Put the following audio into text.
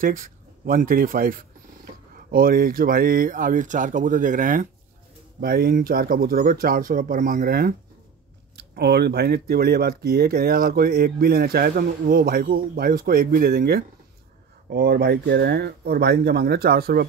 6135। और ये जो भाई आप ये चार कबूतर देख रहे हैं भाई, इन चार कबूतरों को 400 रुपये पर मांग रहे हैं। और भाई ने इतनी बढ़िया बात की है कि अगर कोई एक भी लेना चाहे तो वो भाई उसको एक भी दे देंगे। और भाई कह रहे हैं, और भाई इनके मांग रहे हैं 400 रुपये।